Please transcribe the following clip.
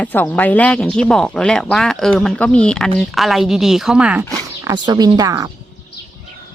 สองใบแรกอย่างที่บอกแล้วแหละว่าเออมันก็มีอันอะไรดีๆเข้ามา อัศวินดาบ